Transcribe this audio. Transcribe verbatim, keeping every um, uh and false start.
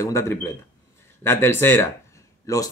Segunda tripleta. La tercera, los